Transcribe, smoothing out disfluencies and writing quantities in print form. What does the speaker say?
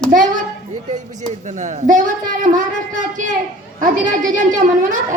दैवत साऱ्या महाराष्ट्राचे अधिराज्य ज्यांच्या मनमनात.